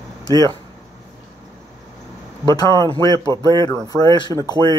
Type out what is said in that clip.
Yeah. Baton whip a veteran for asking a question.